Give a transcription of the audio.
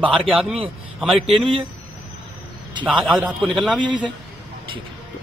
बाहर के आदमी है, हमारी ट्रेन भी है, आज रात को निकलना भी यहीं से। ठीक है।